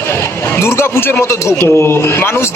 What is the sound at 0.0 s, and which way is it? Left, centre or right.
Speech, left.